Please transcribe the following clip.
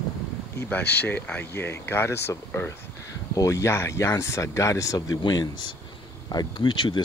Ibashe Aye, goddess of earth. Oya Yansa, goddess of the winds. I greet you this.